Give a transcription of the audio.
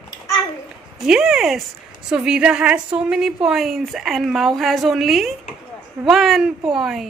Yes. So Veera has so many points and Mao has only 1 point.